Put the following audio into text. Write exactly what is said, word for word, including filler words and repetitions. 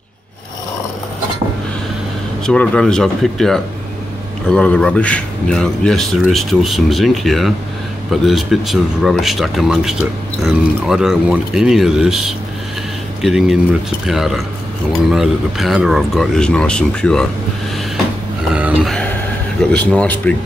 So what I've done is I've picked out a lot of the rubbish. Now, yes, there is still some zinc here, but there's bits of rubbish stuck amongst it, and I don't want any of this getting in with the powder. I want to know that the powder I've got is nice and pure. Um, I've got this nice big